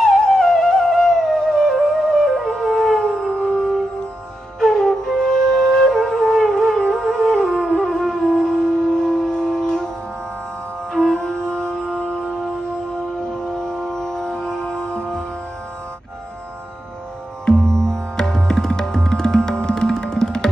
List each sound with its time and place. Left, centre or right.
0.0 s music: centre
2.3 s music: centre
4.6 s flute: centre
10.9 s music: centre
13.2 s music: centre
17.5 s music: centre